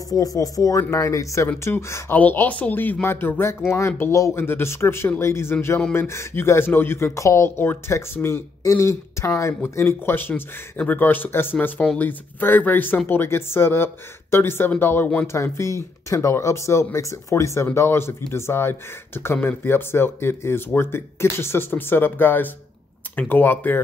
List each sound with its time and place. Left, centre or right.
0.1 s speech: left
2.0 s speech: left
3.7 s speech: left
4.4 s speech: left
7.0 s speech: left
8.6 s speech: left
9.8 s speech: left
15.2 s speech: left
17.7 s speech: left